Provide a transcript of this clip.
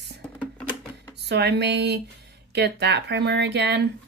So I may get that primer again.